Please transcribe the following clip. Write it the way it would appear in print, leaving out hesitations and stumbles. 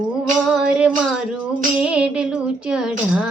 કુંવર મારું બેડલું ચઢા.